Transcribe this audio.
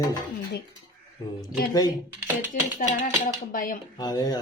ఉంది. చర్చిస్తారని అక్కడ ఒక భయం. అదే.